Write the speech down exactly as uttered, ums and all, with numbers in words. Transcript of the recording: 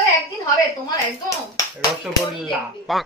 একদিন হবে তোমার একদম রসগোল্লা।